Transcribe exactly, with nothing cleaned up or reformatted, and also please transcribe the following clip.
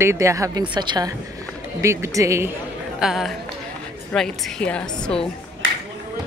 They are having such a big day uh, right here. So.